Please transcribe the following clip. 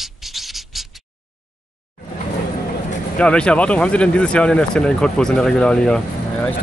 Ja, welche Erwartungen haben Sie denn dieses Jahr an den FC Energie Cottbus in der Regionalliga? Ja, ich